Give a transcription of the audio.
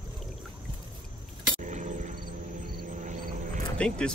I think this